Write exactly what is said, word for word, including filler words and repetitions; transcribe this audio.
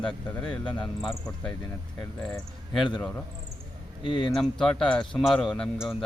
ಆಗ್ತಾಯಿದ್ದಾರೆ, ಇಲ್ಲ ನಾನು ಮಾರ್ಕೊಡ್ತಾ ಇದ್ದೀನಿ ಅಂತ ಹೇಳಿದೆ ಹೇಳಿದ್ರು ಅವರು. ಈ ನಮ್ಮ ತೋಟ ಸುಮಾರು ನಮಗೆ ಒಂದು.